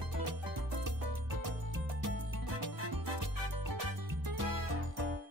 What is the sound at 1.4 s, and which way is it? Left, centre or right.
Music, right.